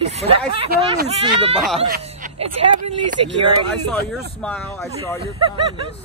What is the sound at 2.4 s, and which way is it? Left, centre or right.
Speech, right.